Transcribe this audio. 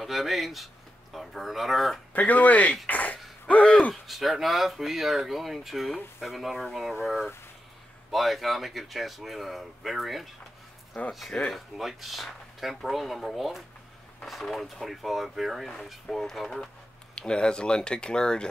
What that means, time for another Pick of the Week. Woo! Starting off, we are going to have another one of our buy a comic, get a chance to win a variant. Okay. Knights Temporal number 1. It's the 1 in 25 variant, nice foil cover. And it has a lenticular, it